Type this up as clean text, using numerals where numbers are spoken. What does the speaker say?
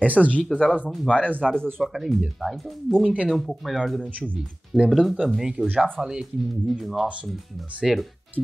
Essas dicas elas vão em várias áreas da sua academia, tá? Então vamos entender um pouco melhor durante o vídeo. Lembrando também que eu já falei aqui num vídeo nosso sobre financeiro que